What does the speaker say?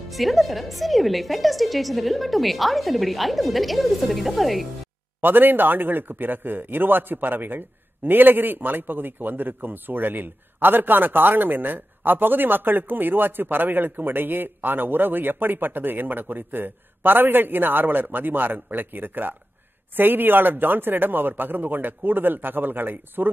சிறந்த தரம், சிறிய விலை, ஃபேண்டாஸ்டிக் ஜெயச்சந்திரனில் மட்டுமே. ஆடி தள்ளுபடி 5 முதல் 70% வரை. 15 ஆண்டுகளுக்கு பிறகு இருவாச்சி பறவைகள் நீலகிரி மலைப்பகுதிக்கு வந்திருக்கும் சூழலில் அதற்கான காரணம் என்ன, அப்பகுதி மக்களுக்கும் இருவாச்சி பறவைகளுக்கும் இடையே ஆன உறவு எப்படிப்பட்டது என்பன குறித்து பறவைகள் இன ஆர்வலர் மதிமாறன் விளக்கியிருக்கிறார். செய்தியாளர் ஜான்சனிடம் அவர் பகிர்ந்து கொண்ட கூடுதல் தகவல்களை.